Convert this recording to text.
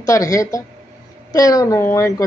Tarjeta, pero no encontré.